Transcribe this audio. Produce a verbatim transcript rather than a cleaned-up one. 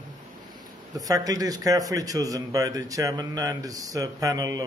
The faculty is carefully chosen by the chairman and his uh, panel.